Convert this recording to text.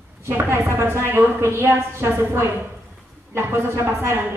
Ya está, esa persona que vos querías ya se fue. Las cosas ya pasaron.